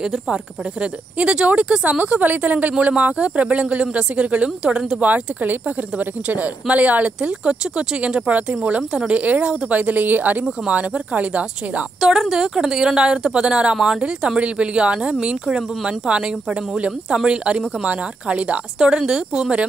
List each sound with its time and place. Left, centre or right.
0.0 s speech: centre
5.0 s speech: right
12.0 s a woman's voice: centre